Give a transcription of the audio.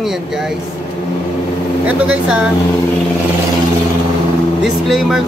Yan guys. Eto guys ha. Disclaimer.